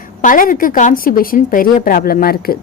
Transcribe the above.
பலருக்கு கான்ஸ்டிபேஷன் பெரிய ப்ராப்ளமா இருக்கு.